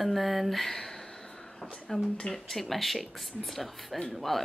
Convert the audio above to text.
And then I'm to take my shakes and stuff, and while I